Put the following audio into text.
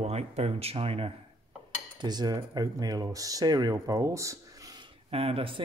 White bone china dessert oatmeal or cereal bowls. And I think